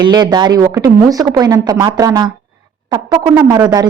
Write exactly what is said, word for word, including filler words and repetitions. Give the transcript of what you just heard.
వెళ్ళే దారి ఒకటి మూసుకుపోయినంత మాత్రాన తప్పకుండా మరో దారి.